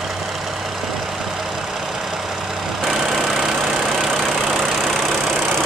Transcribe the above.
(no speech)